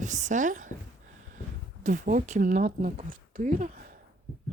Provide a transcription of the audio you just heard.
Все. Двокімнатна квартира.